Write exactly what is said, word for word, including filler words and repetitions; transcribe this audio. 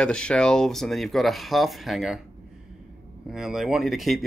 The shelves, and then you've got a half hanger. And they want you to keep